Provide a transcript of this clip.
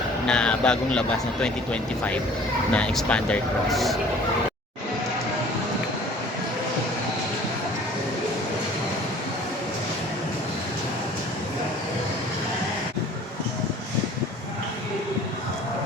Na bagong labas na 2025 na Xpander Cross.